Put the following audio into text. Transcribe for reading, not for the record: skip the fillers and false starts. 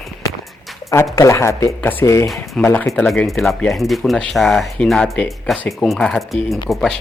At kalahati kasi malaki talaga yung tilapia. Hindi ko na siya hinati kasi kung hahatiin ko pa siya.